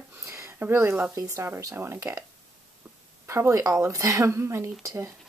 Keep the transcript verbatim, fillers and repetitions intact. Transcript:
I really love these daubers. I want to get probably all of them. I need to